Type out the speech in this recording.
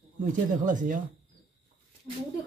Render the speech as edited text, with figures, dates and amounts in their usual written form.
मैया देखलस या।